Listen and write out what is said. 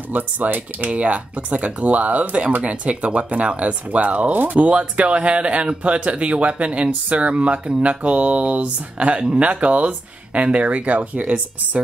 Looks like a glove, and we're gonna take the weapon out as well. Let's go ahead and put the weapon in Sir Mucknuckles' knuckles, and there we go. Here is Sir